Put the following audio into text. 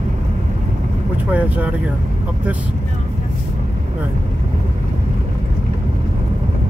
Which way is out of here? Up this? No, that's All right.